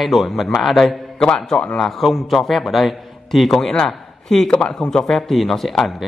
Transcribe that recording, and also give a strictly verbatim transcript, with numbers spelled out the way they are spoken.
Đổi mật mã ở đây, các bạn chọn là không cho phép ở đây, thì có nghĩa là khi các bạn không cho phép thì nó sẽ ẩn cái.